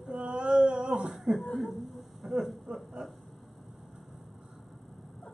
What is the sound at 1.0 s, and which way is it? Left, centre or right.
Chuckle, centre.